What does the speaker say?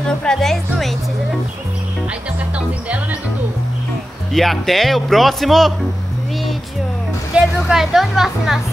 Pra 10 doentes. Aí tem o cartãozinho dela, né, Dudu? E até o próximo vídeo. Teve o cartão de vacinação.